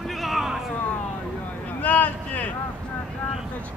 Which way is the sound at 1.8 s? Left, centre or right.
Left.